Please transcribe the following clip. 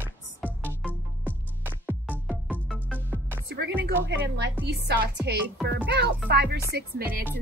So we're gonna go ahead and let these saute for about 5 or 6 minutes.